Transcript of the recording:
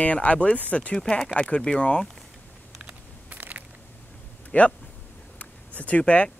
And I believe this is a 2-pack. I could be wrong. Yep, it's a 2-pack.